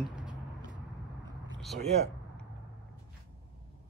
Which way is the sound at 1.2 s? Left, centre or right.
Centre.